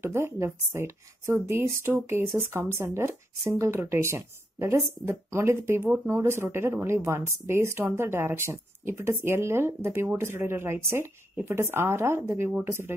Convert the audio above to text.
To the left side. So these two cases comes under single rotation. That is, only the pivot node is rotated only once based on the direction. If it is LL, the pivot is rotated right side. If it is RR, the pivot is rotated.